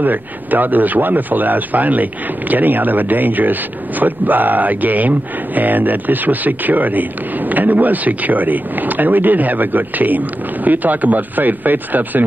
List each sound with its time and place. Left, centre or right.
0.0 s speech: right